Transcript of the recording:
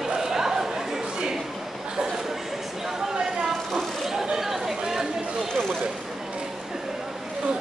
어떻게 한 건데?